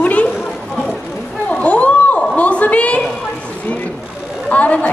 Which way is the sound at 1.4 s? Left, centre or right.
Left.